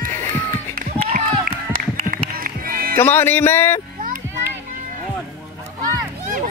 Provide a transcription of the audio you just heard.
Come on, E-Man.